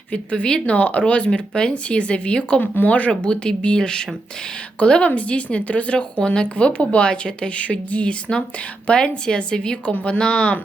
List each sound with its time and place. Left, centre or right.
0.1 s speech: left
1.3 s speech: left
2.6 s speech: left
3.1 s speech: left
4.8 s speech: left
7.6 s speech: left